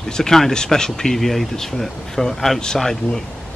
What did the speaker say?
It's a kind of special PVA that's for outside work.